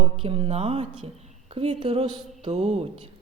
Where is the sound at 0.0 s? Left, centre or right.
Right.